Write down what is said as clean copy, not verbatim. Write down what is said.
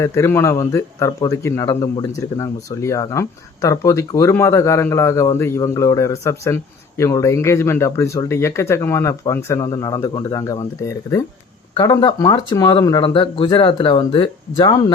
திருமணம் வந்து தற்போதைக்கு நடந்து முடிஞ்சிருக்குன்னு நம்ம சொல்லி ஆகணும். தற்போதைக்கு ஒரு மாத காலங்களாக வந்து இவங்களோட ரிசப்ஷன், இவங்களோட என்கேஜ்மெண்ட் அப்படின்னு சொல்லிட்டு எக்கச்சக்கமான ஃபங்க்ஷன் வந்து நடந்து கொண்டு தாங்க வந்துட்டே இருக்குது. கடந்த மார்ச் மாதம் நடந்த குஜராத்தில் வந்து ஜாம்.